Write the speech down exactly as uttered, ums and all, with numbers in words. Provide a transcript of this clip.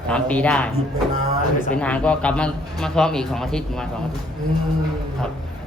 สามปีได้ หยุดไปนาน เป็นนานก็กลับมามาซ้อมอีกสองอาทิตย์ประมาณสองอาทิตย์ อืม ครับ